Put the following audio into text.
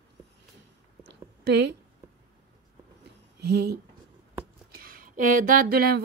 P هي. Date de.